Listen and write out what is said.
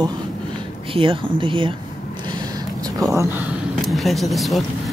Here, under here, to put on in place of this one.